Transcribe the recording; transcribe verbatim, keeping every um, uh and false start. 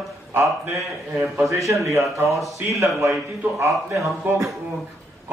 आपने पोजीशन लिया था और सील लगवाई थी तो आपने हमको।